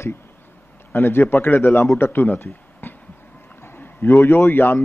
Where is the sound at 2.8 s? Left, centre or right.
Left.